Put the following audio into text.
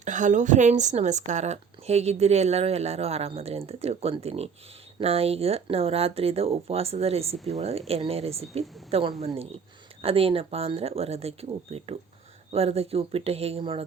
Hello friends, ನಮಸ್ಕಾರ. ಹೇಗಿದ್ದೀರಿ ಎಲ್ಲರೂ? ಎಲ್ಲರೂ ಆರಾಮದ್ರಿ ಅಂತ ತಿಳ್ಕೊತೀನಿ. ನಾ ಈಗ ನವರಾತ್ರಿದ ಉಪವಾಸದ ರೆಸಿಪಿ ಒಳಗೆ ಎರಡನೇ ರೆಸಿಪಿ ತೊಗೊಂಡು ಬಂದೀನಿ. ಅದೇನಪ್ಪ ಅಂದ್ರೆ ವರದಕ್ಕಿ ಉಪ್ಪಿಟ್ಟು. ವರದಕ್ಕಿ ಉಪ್ಪಿಟ್ಟು ಹೇಗೆ ಮಾಡೋದು?